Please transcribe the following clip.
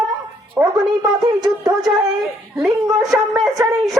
অগ্নিপথে যুদ্ধ জয়ে লিঙ্গ সাম্যে শ্রেণী।